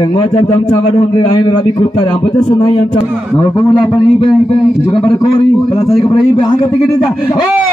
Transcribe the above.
Ngocap jam cawa dong dari ain Rabi Kuta, ampo senayam nomor punggung 8 Ibe, tujukan pada Kori, pelan saja kepada Ibe, angkat tinggi dia. Oh!